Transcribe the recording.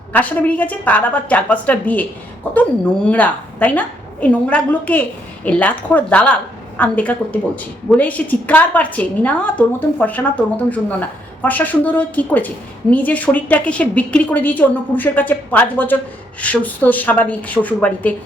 কার সাথে বেরিয়ে গেছে? তার আবার 4-5টা বিয়ে। কত নোংরা, তাই না? এই নোংরাগুলোকে এই লাতখোর দালাল আনদেখা করতে বলছে, বলে এসে চিৎকার পারছে, মিনা তোর মতন ফর্সা না, তোর মতন সুন্দর না। ফর্সা সুন্দর হয়ে কী করেছে? নিজের শরীরটাকে সে বিক্রি করে দিয়েছে অন্য পুরুষের কাছে 5 বছর সুস্থ স্বাভাবিক শ্বশুর বাড়িতে।